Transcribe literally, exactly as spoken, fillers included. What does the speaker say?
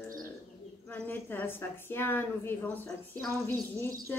معناتها sfaxien, nous vivons sfaxien, on visite.